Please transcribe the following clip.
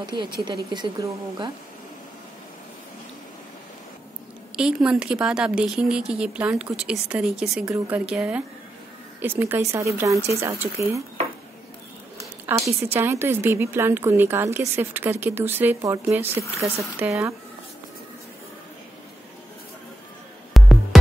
ही अच्छी तरीके से ग्रो होगा। एक मंथ के बाद आप देखेंगे कि ये प्लांट कुछ इस तरीके से ग्रो कर गया है। इसमें कई सारे ब्रांचेस आ चुके हैं। आप इसे चाहें तो इस बेबी प्लांट को निकाल के शिफ्ट करके दूसरे पॉट में शिफ्ट कर सकते हैं आप।